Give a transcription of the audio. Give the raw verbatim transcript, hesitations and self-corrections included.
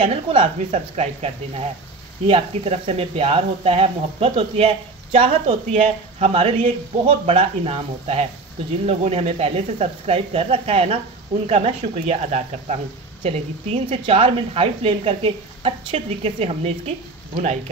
Channel को लाजमी subscribe कर देना है। ये आपकी तरफ से हमें प्यार होता है, मोहब्बत होती है, चाहत होती है, हमारे लिए एक बहुत बड़ा इनाम होता है। तो जिन लोगों ने हमें पहले से सब्सक्राइब कर रखा है ना, उनका मैं शुक्रिया अदा करता हूँ। चलें जी, तीन से चार minute high flame करके अच्छे तरीके से हमने इसकी भुनाई कर।